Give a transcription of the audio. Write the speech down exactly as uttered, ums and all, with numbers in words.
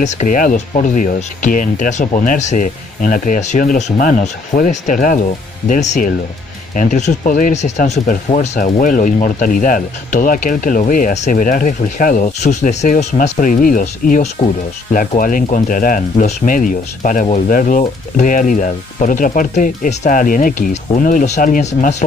Creados por Dios, quien tras oponerse en la creación de los humanos fue desterrado del cielo. Entre sus poderes están superfuerza, vuelo, inmortalidad. Todo aquel que lo vea se verá reflejado sus deseos más prohibidos y oscuros, la cual encontrarán los medios para volverlo realidad. Por otra parte está Alien X, uno de los aliens más